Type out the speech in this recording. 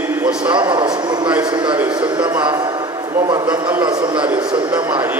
Wa sama Rasulullahi sallallahu alaihi wasallama, kuma manzon Allah sallallahu alaihi wasallama.